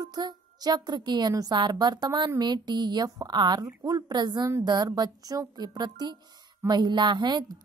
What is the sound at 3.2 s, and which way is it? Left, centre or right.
Speech, right.